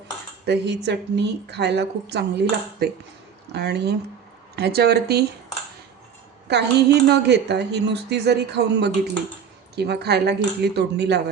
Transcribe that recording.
तर ही चटणी खायला खूप चांगली लागते. आणि ह्याच्यावरती काहीही न घेता ही नुसती जरी खाऊन बघितली किंवा खायला घेतली तोंडी लावायला.